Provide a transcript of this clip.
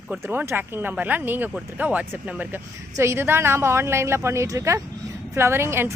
கொடுத்துருவோம். ட்ராக்கிங் நம்பர்லாம் நீங்கள் கொடுத்துருக்க வாட்ஸ்அப் நம்பருக்கு. ஸோ இதுதான் நாம் ஆன்லைனில் பண்ணிகிட்ருக்க ஃப்ளவரிங் அண்ட்.